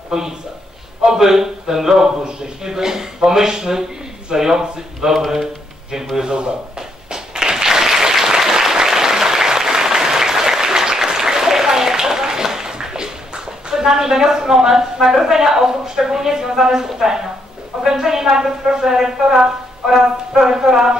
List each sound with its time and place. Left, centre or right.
0.1 s speech: centre
7.1 s applause: right
13.7 s speech: centre